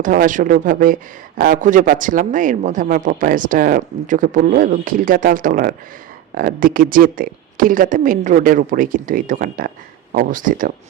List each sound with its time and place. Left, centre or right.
0.0 s speech: right